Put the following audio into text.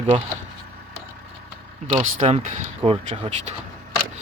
Dostęp. Kurczę, chodź tu.